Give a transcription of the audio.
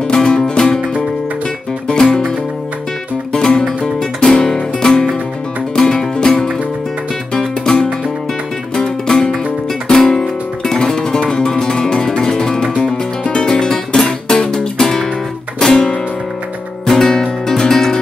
(no speech)